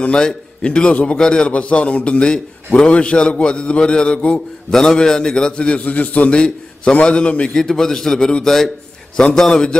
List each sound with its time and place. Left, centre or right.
0.0 s a man's voice: centre